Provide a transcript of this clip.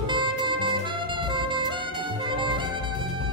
(no speech)